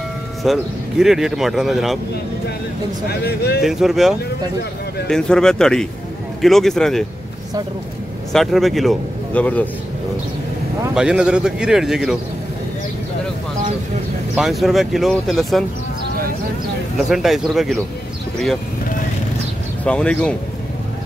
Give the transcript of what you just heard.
سر، کی ریٹ جے ٹماٹراں دا جناب؟ 300 روپیہ، 300 روپے دھڑی۔ کلو کس طرح جے؟ 60 روپے۔ 60 روپے کلو۔ زبردست۔ بھائی جان، ادرک دا کی ریٹ جے کلو؟ 500 روپے کلو۔ تے لہسن؟ لہسن 250 روپے کلو۔ شکریہ۔ السلام علیکم۔